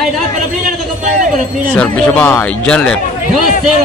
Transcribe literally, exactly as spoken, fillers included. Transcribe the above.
Servisyo by John Lep.